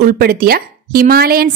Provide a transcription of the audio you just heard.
ഉൾപ്പെടുത്തിയ ഹിമാലയൻ.